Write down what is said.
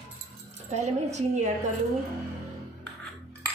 पहले मैं चीनी ऐड कर लूँगी।